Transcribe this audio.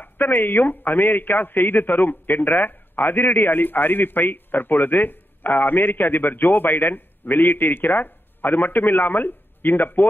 அத்தனையும் அமெரிக்கா செய்து தரும் என்ற அதிரடி அறிவிப்பை தற்பொழுது அமெரிக்க அதிபர் ஜோ பைடன் வெளியிட்டிருக்கிறார். அது மட்டுமில்லாமல் இந்த போர்